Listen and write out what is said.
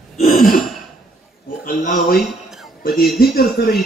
او الله وایي په دې ذکر سره.